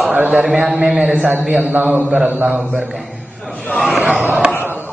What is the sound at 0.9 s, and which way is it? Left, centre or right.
Mantra, centre.